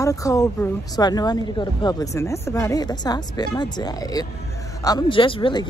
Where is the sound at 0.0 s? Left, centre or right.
Centre.